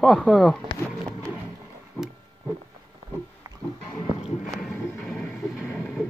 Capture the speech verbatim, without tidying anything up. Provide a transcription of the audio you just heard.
왔어요.